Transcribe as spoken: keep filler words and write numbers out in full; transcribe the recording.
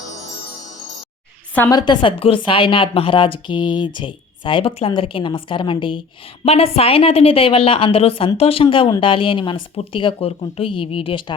సమర్థ సద్గురు సాయినాథ్ మహారాజ్కి జై. సాయి భక్తులందరికీ నమస్కారం అండి. మన సాయినాథుని దయ వల్ల అందరూ సంతోషంగా ఉండాలి అని మనస్ఫూర్తిగా కోరుకుంటూ ఈ వీడియో స్టార్ట్.